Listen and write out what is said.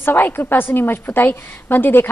1.25 રૂપિયા સુધીની મજબૂતાઈ બનતી દેખાય.